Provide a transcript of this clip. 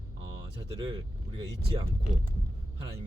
자들을 우리가 잊지 않고 하나님.